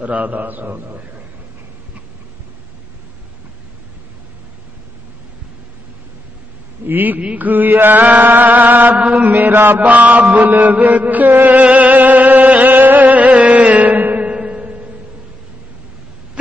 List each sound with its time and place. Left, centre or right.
0.0 s mantra: right
6.9 s mantra: right
10.3 s chant: right
14.3 s music: right